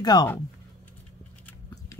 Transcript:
Go.